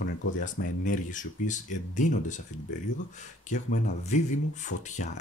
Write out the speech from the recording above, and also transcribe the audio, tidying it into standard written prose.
Χρονικό διάστημα ενέργειες οι οποίες εντείνονται σε αυτή την περίοδο και έχουμε ένα δίδυμο φωτιά.